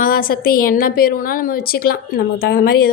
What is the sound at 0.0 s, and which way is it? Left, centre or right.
A woman's voice, left.